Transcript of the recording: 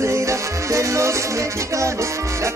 De los mexicanos. La